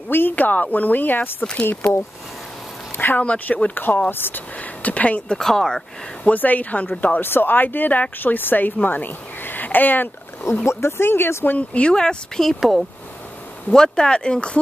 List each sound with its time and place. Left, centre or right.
0.1 s speech: left
1.4 s speech: left
3.2 s speech: left
5.3 s speech: centre
6.2 s speech: left
7.2 s speech: left
10.5 s speech: left
11.5 s speech: left
11.9 s speech: centre
12.5 s speech: centre
13.7 s speech: centre